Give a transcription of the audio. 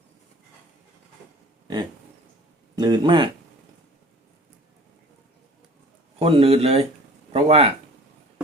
หนืดมาก ข้นหนืดเลย เพราะว่า